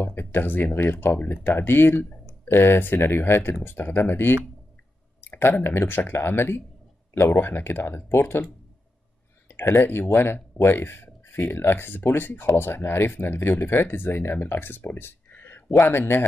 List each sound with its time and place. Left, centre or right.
0.0 s speech: left
9.5 s speech: left
15.0 s a sound: left
15.9 s speech: left